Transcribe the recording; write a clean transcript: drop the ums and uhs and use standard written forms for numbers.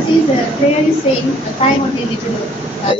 Prayer is saying time only little.